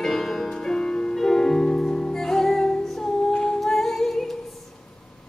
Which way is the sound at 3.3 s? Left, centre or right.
Centre.